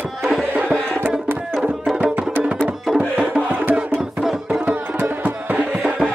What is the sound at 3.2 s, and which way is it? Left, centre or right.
Music, right.